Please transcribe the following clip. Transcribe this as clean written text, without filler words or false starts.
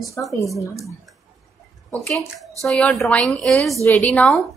इसका फेस बनाना है। Okay, so your drawing is ready now.